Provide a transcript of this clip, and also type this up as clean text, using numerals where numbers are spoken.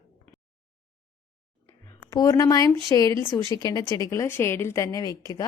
പൂർണ്ണമായും ഷെയ്ഡിൽ സൂക്ഷിക്കേണ്ട ചെടികൾ ഷെയ്ഡിൽ തന്നെ വെക്കുക.